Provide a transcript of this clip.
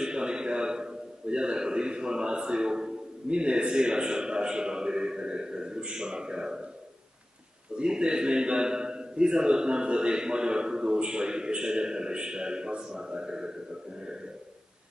Biztosítani kell, hogy ezek az információk minél szélesebb társadalmi rétegekhez jussanak el. Az intézményben 15 nemzedék magyar tudósai és egyetemistái használták ezeket a könyveket.